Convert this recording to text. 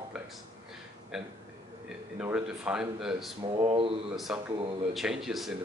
Complex. And in order to find the small, subtle changes in the